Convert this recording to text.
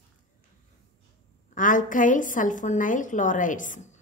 Alkyl sulfonyl chlorides.